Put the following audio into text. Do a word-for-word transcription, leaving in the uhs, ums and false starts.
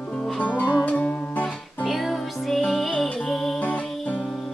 Ooh, music.